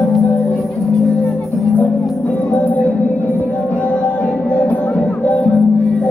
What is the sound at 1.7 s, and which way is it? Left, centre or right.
Music, left.